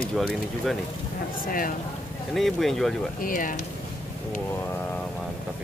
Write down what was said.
Jual ini juga nih. Parcel. Ini ibu yang jual juga? Iya. Wah, mantap.